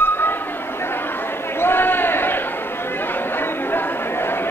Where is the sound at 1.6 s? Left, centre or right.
Left.